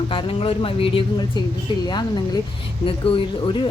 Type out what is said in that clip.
കാരണം നിങ്ങളൊരു വീഡിയോ നിങ്ങൾ ചെയ്തിട്ടില്ല എന്നുണ്ടെങ്കിൽ നിങ്ങൾക്ക് ഒരു